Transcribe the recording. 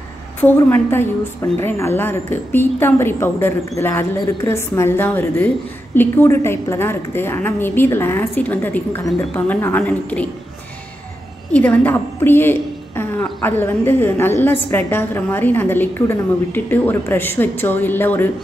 4 மந்த்தாக use பண்ணுறேன், நல்லா இருக்குது. பீத்தாம்பரி பவுடர் இருக்குதுல்ல, அதில் இருக்கிற ஸ்மெல் தான் வருது. லிக்விடு டைப்பில் தான் இருக்குது. ஆனால் மேபி இதில் ஆசிட் வந்து அதிகம் கலந்துருப்பாங்கன்னு நான் நினைக்கிறேன். இதை வந்து அப்படியே அதில் வந்து நல்லா ஸ்ப்ரெட் ஆகிற மாதிரி நான் அந்த லிக்விடை நம்ம விட்டுட்டு ஒரு ப்ரஷ் வச்சோ இல்லை ஒரு